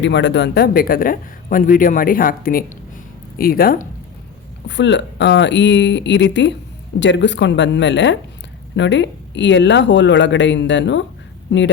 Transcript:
ಮಾಡೋದು ಅಂತ ಬೇಕಾದರೆ ಒಂದು ವಿಡಿಯೋ ಮಾಡಿ ಹಾಕ್ತೀನಿ. ಈಗ ಫುಲ್ ಈ ರೀತಿ ಜರುಗಿಸ್ಕೊಂಡು ಬಂದಮೇಲೆ ನೋಡಿ, ಈ ಎಲ್ಲ ಹೋಲ್ ಒಳಗಡೆಯಿಂದನೂ.